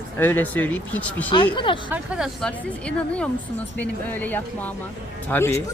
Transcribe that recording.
Öyle söyleyip hiçbir şey. Arkadaşlar, siz inanıyor musunuz benim öyle yapmama? Tabii.